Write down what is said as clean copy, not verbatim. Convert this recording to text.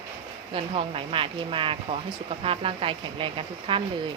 เงินทองไหลมาเทมาขอให้สุขภาพร่างกายแข็งแรงกันทุกท่านเลย